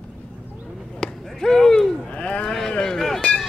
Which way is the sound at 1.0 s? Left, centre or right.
Centre.